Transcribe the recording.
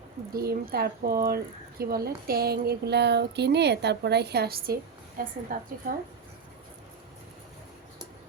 ডিম, তারপর কি বলে ট্যাং, এগুলা কিনে তারপর রেখে আসছি। এখন তাড়াতাড়ি খাও।